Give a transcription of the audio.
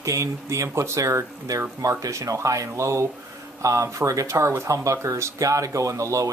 Gain, the inputs there, they're marked as, you know, high and low. For a guitar with humbuckers, got to go in the low